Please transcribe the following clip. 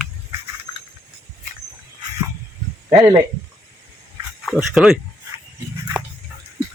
Kaya dili. Tapos kaloy.